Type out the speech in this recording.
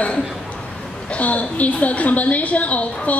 Is a combination of four.